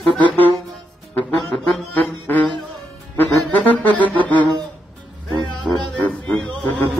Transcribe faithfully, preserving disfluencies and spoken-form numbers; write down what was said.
Cuando no hay dinero y eres requerido, sea agradecido.